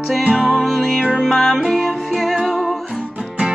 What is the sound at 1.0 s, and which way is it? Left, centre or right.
Music, centre.